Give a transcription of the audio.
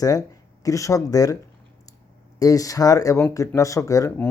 কৃষকদের এই সার এবং কীটনাশকের।